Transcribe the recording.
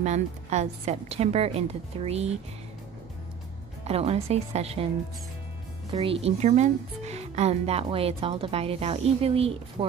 Month of September into three, I don't want to say sessions, three increments, and that way it's all divided out evenly for